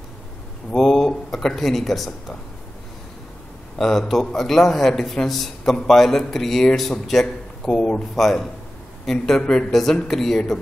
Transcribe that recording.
वो इकट्ठे नहीं कर सकता। तो अगला है difference, compiler creates object code file, interpret doesn't create।